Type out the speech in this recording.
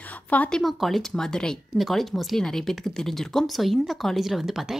Fathima college Madurai. இந்த college mostly நிறைய பேத்துக்கு தெரிஞ்சிருக்கும். ஸோ இந்த காலேஜில் வந்து பார்த்தா